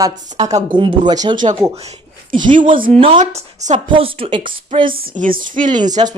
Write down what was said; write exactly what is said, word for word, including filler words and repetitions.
Akagumburwa chaiko chaiko. He was not supposed to express his feelings just.